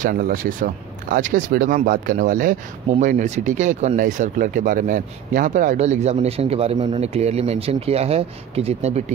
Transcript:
Channel आशीष। आज के इस वीडियो में हम बात करने वाले हैं मुंबई यूनिवर्सिटी के एक और नए सर्कुलर के बारे में। यहाँ पर आइडल एग्जामिनेशन के बारे में उन्होंने क्लियरली मेंशन किया है कि जितने भी